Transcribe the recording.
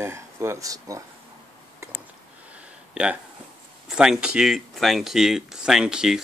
Yeah, that's... Oh, God. Yeah. Thank you, thank you, thank you.